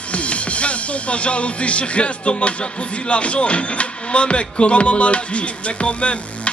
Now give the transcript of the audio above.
Reste dans ta jalousie, je reste dans ma jacuzzi, l'argent c'est pour ma mec comme ma maladie, mais quand même.